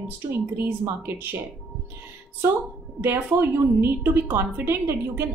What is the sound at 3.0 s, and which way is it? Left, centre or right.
A woman's voice, right.